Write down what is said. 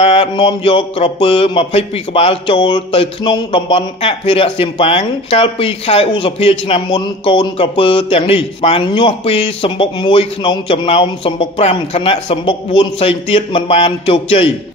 នាំយកក្រពើ22ក្បាលចូលទៅក្នុងតំបន់អភិរក្សសៀមប៉ាងកាលពីខែឧសភាឆ្នាំមុន។ កូនក្រពើទាំងនេះបានញាស់ពីសម្បុកមួយក្នុងចំណោមសម្បុក5 ខណៈសម្បុក4ផ្សេងទៀតមិនបានជោគជ័យ។